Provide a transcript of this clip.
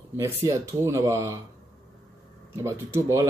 Merci ya trop na bato to baola.